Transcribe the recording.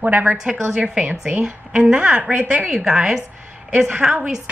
Whatever tickles your fancy. And that right there, you guys, is how we